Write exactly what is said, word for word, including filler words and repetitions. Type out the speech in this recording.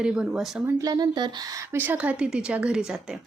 बनवू असं म्हटल्यानंतर विशाखा ती तिच्या घरी जाते.